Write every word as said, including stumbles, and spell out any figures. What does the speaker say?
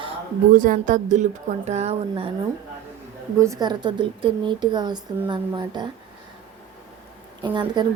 బూజంతా దులుపుకుంటా ఉన్నాను. బూజుకర్రతో దులిపితే నీట్గా వస్తుంది అనమాట. ఇంక అందుకని.